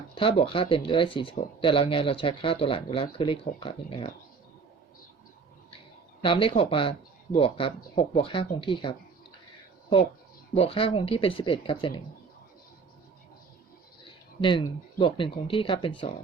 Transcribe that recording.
ถ้าบวกค่าเต็มจะได้46แต่เราไงเราใช้ค่าตัวหลังอยู่แล้วคือเลข6ครับเห็นไหมครับ นำเลข6มาบวกครับ6บวก5คงที่ครับ6บวก5คงที่เป็น11ครับใส่1 1บวก1คงที่ครับเป็น